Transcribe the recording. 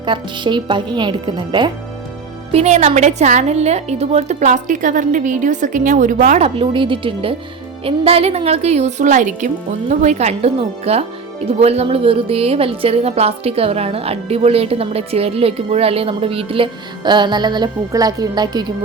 Correct ഷേപ്പാക്കി ഞാൻ എടുക്കുന്നുണ്ട്. പിന്നെ നമ്മുടെ ചാനലിൽ ഇതുപോലത്തെ പ്ലാസ്റ്റിക് കവറിന്റെ വീഡിയോസൊക്കെ ഞാൻ ഒരുപാട് അപ്ലോഡ് ചെയ്തിട്ടുണ്ട്. എന്തായാലും നിങ്ങൾക്ക് യൂസ്ഫുൾ ആയിരിക്കും, ഒന്ന് പോയി കണ്ടു നോക്കുക. ഇതുപോലെ നമ്മൾ വെറുതെ വലിച്ചെറിയുന്ന പ്ലാസ്റ്റിക് കവറാണ് അടിപൊളിയായിട്ട് നമ്മുടെ ചെയറിൽ വെക്കുമ്പോഴോ അല്ലെങ്കിൽ നമ്മുടെ വീട്ടിൽ നല്ല നല്ല പൂക്കളാക്കി ഉണ്ടാക്കി വെക്കുമ്പോഴോ.